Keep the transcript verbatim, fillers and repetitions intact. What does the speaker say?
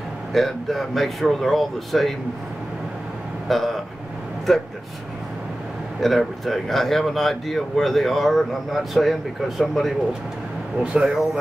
And uh, make sure they're all the same uh, thickness and everything. I have an idea of where they are, and I'm not saying because somebody will, will say, oh,